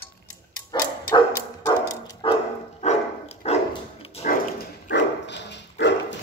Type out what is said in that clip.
(no speech)